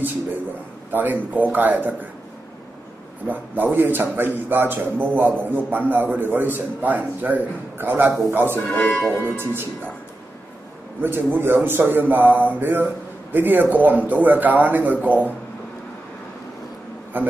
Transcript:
持你㗎，但係你唔過界就得嘅，係嘛？嗱，好似陳偉業啊、長毛啊、黃毓民啊，佢哋嗰啲成班人真係搞拉布搞成，我哋個個都支持㗎。咁你政府樣衰啊嘛，你啲嘢過唔到嘅，夾硬拎去過，係咪？